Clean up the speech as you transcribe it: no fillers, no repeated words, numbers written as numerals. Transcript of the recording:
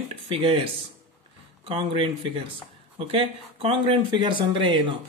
Figures, congruent figures. Okay, congruent figures ಅಂದ್ರೆ ಏನು?